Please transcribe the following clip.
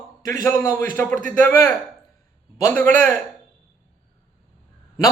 ತಿಳಿಸಲು ನಾವು ಇಷ್ಟಪಡ್ತಿದ್ದೇವೆ. ಬಂಧುಗಳೇ.